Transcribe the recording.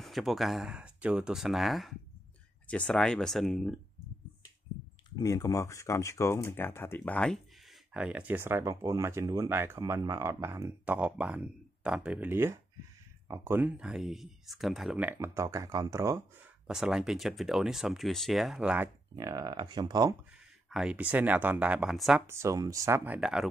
ចំពោះការចូលទស្សនាអធ្យាស្រ័យបើសិនមានកំហុសឆ្គំឆ្គងនឹងការអធិប្បាយហើយអធ្យាស្រ័យបងប្អូនមួយចំនួនដែល comment មកអត់បានតបបានទាន់ពេលវេលាអរគុណហើយសង្ឃឹមថាលោកអ្នកបន្តការគាំទ្របើស្រឡាញ់ពេញចិត្តវីដេអូនេះសូមជួយ share like ឲ្យខ្ញុំផងហើយពិសេសអ្នកអត់ទាន់ដែលបាន sub សូម sub ហើយដាក់រូប។